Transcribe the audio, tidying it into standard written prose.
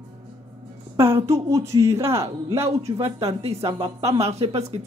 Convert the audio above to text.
Partout où tu iras, là où tu vas tenter, ça ne va pas marcher parce que.